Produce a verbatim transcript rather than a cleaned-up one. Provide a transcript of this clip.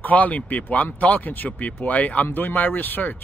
Calling people, I'm talking to people, I, I'm doing my research.